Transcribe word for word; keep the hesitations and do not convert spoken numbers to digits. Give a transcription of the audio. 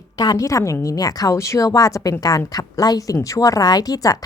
การที่ทำอย่างนี้เนี่ยเขาเชื่อว่าจะเป็นการขับไล่สิ่งชั่วร้ายที่จะ